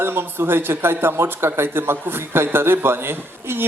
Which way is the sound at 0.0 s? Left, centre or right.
Right.